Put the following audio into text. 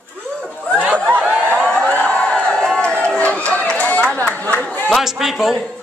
Nice people.